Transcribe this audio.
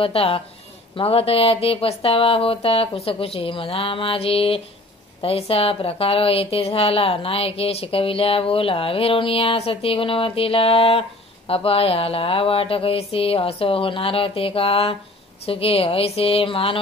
होता. मग तया ते पस्तावा होता कुसकुशी मना माझी. तैसा प्रकार येथे झाला नायके शिकविल्या बोला. वेरोनिया सती गुणवतीला अपायाला वाट कैसी असो होणार ते का सुखे ऐसे मान.